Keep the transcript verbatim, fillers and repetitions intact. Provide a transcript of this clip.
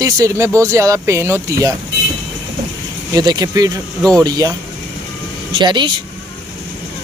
सिर में बहुत ज़्यादा पेन होती है। ये देखिए फिर रो रही है। शहरिश।